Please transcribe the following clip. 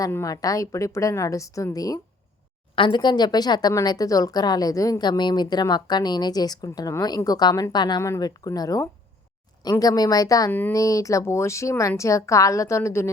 అనమాట. ఇప్పుడిప్పుడే నడుస్తుంది. అందుకని చెప్పేసి అత్తమ్మనైతే తోలుకరాలేదు. ఇంకా మేమిద్దరం అక్క నేనే చేసుకుంటున్నాము. ఇంకొక ఆమెను పనామని పెట్టుకున్నారు. ఇంకా మేమైతే అన్నీ ఇట్లా పోసి మంచిగా కాళ్ళతో దున్ని.